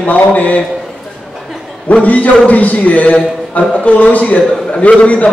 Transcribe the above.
မောင်းတယ် ဝန်ကြီးချုပ်အထိရှိတယ် အကုန်လုံးရှိတယ်။ အမျိုးသမီး။